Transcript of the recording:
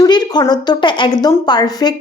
খিচুড়ির ঘনত্বটা একদম পারফেক্ট।